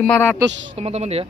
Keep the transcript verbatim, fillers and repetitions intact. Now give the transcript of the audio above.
lima ratus teman-teman ya.